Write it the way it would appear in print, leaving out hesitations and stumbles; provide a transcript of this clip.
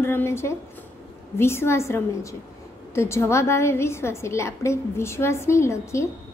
રમે છે? વિશ્વાસ રમે છે. તો જવાબ આવે વિશ્વાસ, એટલે આપણે વિશ્વાસ નહીં લખીએ.